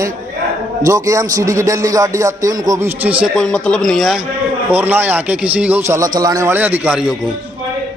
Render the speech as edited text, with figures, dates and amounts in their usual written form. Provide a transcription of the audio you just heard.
जो कि MCD की दिल्ली गाड़ी आती है उनको भी इस चीज़ से कोई मतलब नहीं है और ना यहाँ के किसी गौशाला चलाने वाले अधिकारियों को।